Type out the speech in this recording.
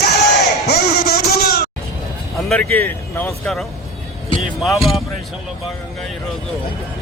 Police దౌర్జన్యం. అందరికీ నమస్కారం. ఈ మాబ్ ఆపరేషన్లో భాగంగా ఈరోజు